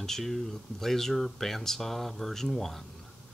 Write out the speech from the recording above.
You laser bandsaw version 1.